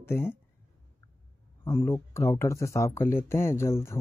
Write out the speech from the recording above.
हैं। हम लोग राउटर से साफ़ कर लेते हैं, जल्द।